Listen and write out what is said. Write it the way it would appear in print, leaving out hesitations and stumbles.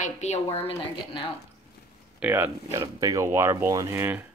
Might be a worm in there getting out. Yeah, got a big old water bowl in here.